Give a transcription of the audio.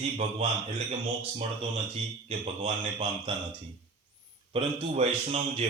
ભગવાન એટલે કે મોક્ષ મળતો નથી કે ભગવાનને પામતા નથી. પરંતુ વૈષ્ણવ જે